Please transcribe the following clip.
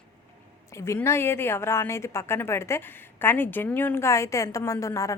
Win అయ్యేది ఎవరా అనేది పక్కన పెడితే, కానీ జెన్యున్గా అయితే ఎంతమంది ఉన్నారు.